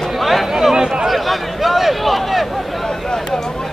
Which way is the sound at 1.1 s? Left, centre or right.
Centre.